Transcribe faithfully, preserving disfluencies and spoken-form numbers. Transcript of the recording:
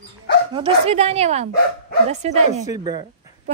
Ну, до свидания вам. До свидания. Спасибо.